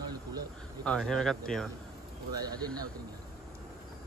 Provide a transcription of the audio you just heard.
ආ, එහෙම එකක් තියෙනවා. ඔක ඇදෙන්නේ නැහැ ඔතනින්.